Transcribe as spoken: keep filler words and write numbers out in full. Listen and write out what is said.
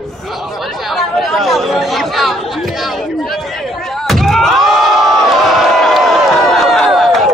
Watch out. Watch out. Watch out.